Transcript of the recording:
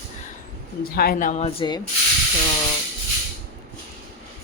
যায় নামাজে। তো।